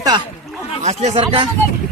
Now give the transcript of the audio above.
असल्यासारखा.